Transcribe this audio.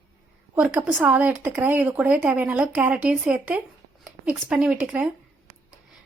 ஒரு கப்பு சாதம் எடுத்துக்கிறேன். இது கூடவே தேவையான அளவு கேரட்டையும் சேர்த்து மிக்ஸ் பண்ணி விட்டுக்கிறேன்.